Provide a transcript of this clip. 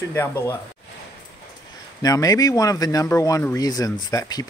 Down below. Now, maybe one of the number one reasons that people